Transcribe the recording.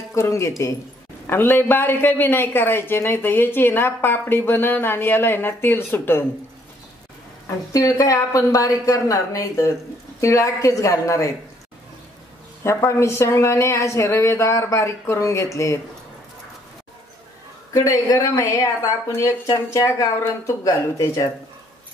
करून घेते. आणि लय बारीक बी नाही करायचे, नाही तर याची ना पापडी बनन आणि याला आहे ना तेल सुटन. आणि तीळ काय आपण बारीक करणार नाही, तर तीळ अख्खेच घालणार आहेत. ह्या पा मी शेंगदाणे असे रवेदार बारीक करून घेतलेत. कढई गरम आहे, आता आपण एक चमचा गावरान तूप घालू त्याच्यात.